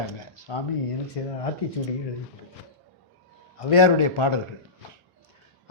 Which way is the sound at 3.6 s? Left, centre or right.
Left.